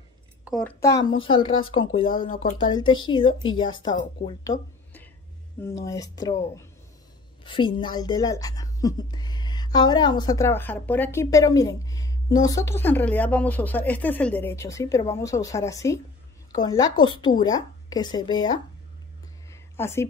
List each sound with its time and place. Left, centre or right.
0.5 s speech: centre
2.1 s speech: left
2.7 s speech: centre
3.9 s speech: left
4.5 s a sound: centre
5.6 s speech: centre
19.5 s a sound: centre